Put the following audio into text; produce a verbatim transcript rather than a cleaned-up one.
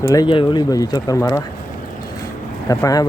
લઈ જાય ઓલી બાજુ ચક્કર મારવા. પણ આ.